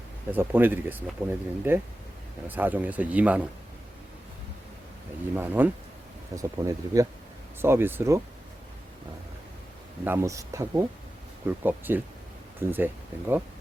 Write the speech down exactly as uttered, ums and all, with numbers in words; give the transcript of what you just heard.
해서 보내드리겠습니다. 보내드리는데 사 종에서 이만 원, 이만 원 해서 보내드리고요. 서비스로 나무 숯하고 굴껍질 분쇄된 거.